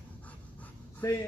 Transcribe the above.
Stay.